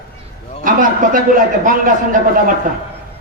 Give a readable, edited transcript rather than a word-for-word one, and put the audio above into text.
আমার কথাগুলো বাঙ্গা সাঙ্গা কথাবার্তা।